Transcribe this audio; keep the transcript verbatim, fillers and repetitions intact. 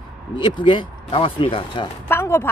예쁘게 나왔습니다. 자, 빵거.